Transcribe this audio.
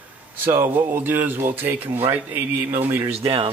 So what we'll do is we'll take them right 88 millimeters down.